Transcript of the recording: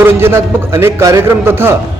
मनोरंजनात्मक अनेक कार्यक्रम तथा.